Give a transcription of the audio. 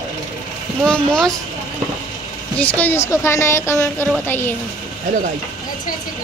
मोमोज जिसको जिसको खाना है कमेंट करो बताइएगा। Hello guys.